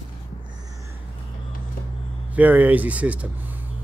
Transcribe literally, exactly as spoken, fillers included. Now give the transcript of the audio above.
Very easy system.